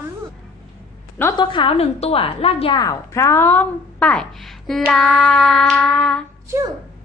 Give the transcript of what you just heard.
โน้ตตัวขาวหนึ่งตัว ลากยาว พร้อม ไป ลา ชู